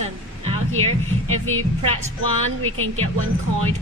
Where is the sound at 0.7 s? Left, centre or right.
Right.